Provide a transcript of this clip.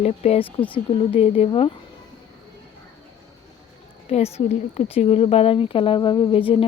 পেঁয়াজ কুচিগুলো দিয়ে দেব। পেঁয়াজ কুচিগুলো বাদামি কালারভাবে ভেজে নেব।